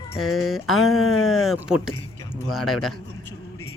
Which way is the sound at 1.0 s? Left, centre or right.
Left.